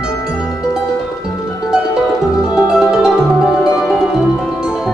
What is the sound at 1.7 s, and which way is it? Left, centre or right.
Music, centre.